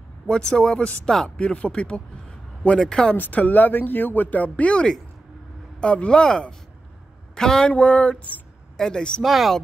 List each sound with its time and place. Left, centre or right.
0.3 s speech: centre
3.2 s speech: left; by 7.7 s centre
7.7 s speech: left
8.7 s speech: centre
9.2 s speech: centre